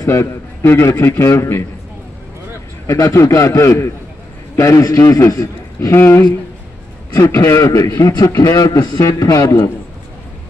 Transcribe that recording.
That they're going to take care of me. And that's what God did. That is Jesus. He took care of it. He took care of the sin problem.